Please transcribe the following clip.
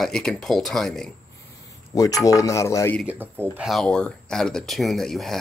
It can pull timing, which will not allow you to get the full power out of the tune that you have.